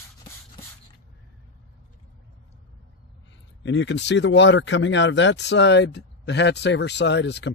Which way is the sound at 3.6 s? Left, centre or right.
Left.